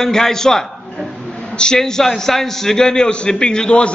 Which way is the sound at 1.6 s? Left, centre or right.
Centre.